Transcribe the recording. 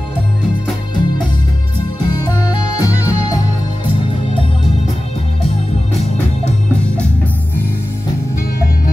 (no speech)